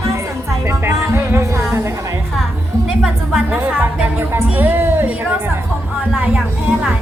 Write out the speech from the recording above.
น่าสนใจมากๆเลยนะคะ ค่ะ ในปัจจุบันนะคะเป็นยุคที่มีโลกสังคมออนไลน์อย่างแพร่หลาย